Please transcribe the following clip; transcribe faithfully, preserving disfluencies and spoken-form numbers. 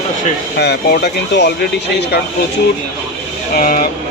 হ্যাঁ, পরোটা কিন্তু অলরেডি শেষ, কারণ প্রচুর। আহ,